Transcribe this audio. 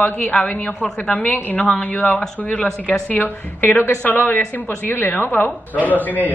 Aquí ha venido Jorge también y nos han ayudado a subirlo, así que ha sido, que creo que solo habría sido imposible, ¿no, Pau? Solo sin ellos.